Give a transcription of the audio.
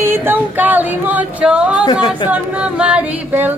Un calimocho, hola, sona Maribel.